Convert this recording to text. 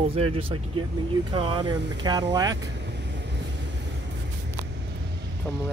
There, just like you get in the Yukon and the Cadillac. Come around.